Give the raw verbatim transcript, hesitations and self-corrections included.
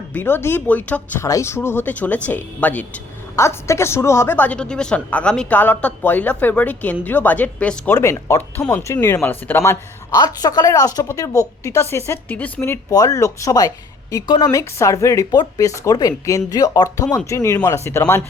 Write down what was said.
বিরোধী বৈঠক ছাড়াই শুরু হতে চলেছে বাজেট। আজ থেকে শুরু হবে বাজেট অধিবেশন। আগামীকাল অর্থাৎ পয়লা ফেব্রুয়ারি কেন্দ্রীয় বাজেট পেশ করবেন অর্থমন্ত্রী নির্মলা সীতারামন। আজ সকালে রাষ্ট্রপতির বক্তৃতা শেষে তিরিশ মিনিট পর লোকসভায় economic survey report পেশ করবেন কেন্দ্রীয় অর্থমন্ত্রী নির্মলা সীতারামন।